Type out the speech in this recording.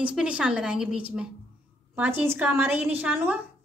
Inch पे निशान लगाएंगे बीच में। 5 इंच का हमारा ये निशान हुआ।